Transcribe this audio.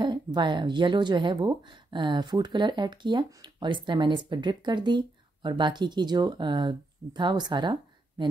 Yellow जो है वो food colour add किया और इस तरह मैंने इस पर ड्रिप कर दी और बाकी की जो था वो सारा।